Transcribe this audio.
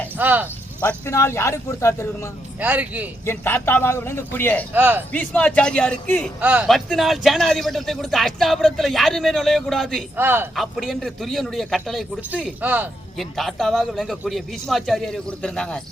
10 நாள் யாருக்கு கொடுத்தா தெரியுமா? யாருக்கு? என் தாத்தாவாக விளங்கக்கூடிய பீஷ்மாச்சாரியாருக்கு 10 நாள் சேனாதிபட்டத்தை கொடுத்து அஷ்டாபுரத்துல யாருமே நுழையக்கூடாது அப்படி என்று துரியனுடைய கட்டளை கொடுத்து என் தாத்தாவாக விளங்கக்கூடிய பீஷ்மாச்சாரியாரை கொடுத்திருந்தாங்க.